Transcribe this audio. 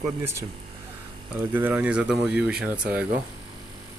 Dokładnie z czym. Ale generalnie zadomowiły się na całego.